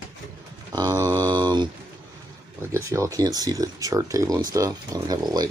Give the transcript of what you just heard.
I guess y'all can't see the chart table and stuff. I don't have a light.